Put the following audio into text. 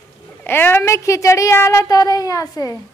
ए mummy, खिचड़ी आला तोरे यहाँ से।